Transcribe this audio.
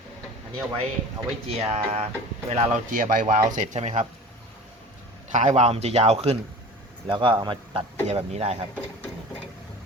อันนี้เอาไว้เจีย เวลาเราเจียใบวาล์วเสร็จใช่ไหมครับ ท้ายวาล์วมันจะยาวขึ้น แล้วก็เอามาตัดเจียแบบนี้ได้ครับ